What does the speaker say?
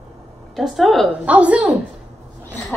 That's tough. That was him.